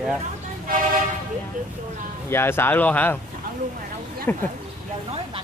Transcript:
Dạ. Giờ sợ luôn hả? Sợ luôn rồi, đâu dám ở. Giờ nói bà.